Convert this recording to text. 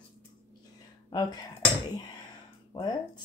Okay, let's